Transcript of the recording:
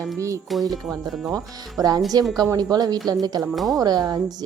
கிளம்பி கோயிலுக்கு வந்திருந்தோம். ஒரு 5:45 மணி போல் வீட்டிலேருந்து கிளம்புனோம். ஒரு 5.